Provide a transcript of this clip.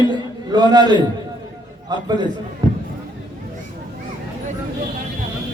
लोणारे आतमध्येच.